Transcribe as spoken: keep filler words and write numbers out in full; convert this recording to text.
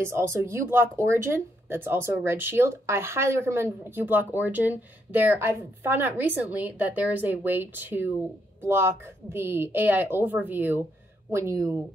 Is also uBlock Origin. That's also a Red Shield. I highly recommend uBlock Origin. There, I've found out recently that there is a way to block the A I overview when you